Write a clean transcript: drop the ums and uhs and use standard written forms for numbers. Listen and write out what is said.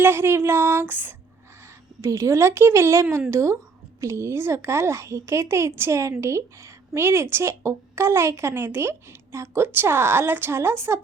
Lahari vlogs. వీడియోలోకి వెళ్ళే ముందు ప్లీజ్ ఒక లైక్ అయితే ఇచ్చేయండి. మీరు ఇచ్చే ఒక్క లైక్ అనేది నాకు చాలా చాలా.